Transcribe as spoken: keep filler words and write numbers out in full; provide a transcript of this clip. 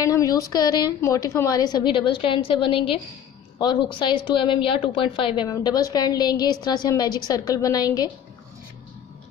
हम यूज़ कर रहे हैं। मोटिफ हमारे सभी डबल स्ट्रैंड से बनेंगे और hook size two M M या two point five M M. Double strand लेंगे, इस तरह से हम मैजिक सर्कल बनाएंगे।